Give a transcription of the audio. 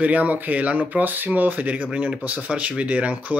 Speriamo che l'anno prossimo Federica Brignone possa farci vedere ancora.